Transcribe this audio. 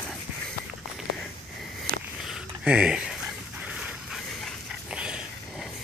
Hey.